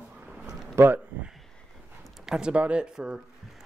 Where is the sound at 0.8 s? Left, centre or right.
Right.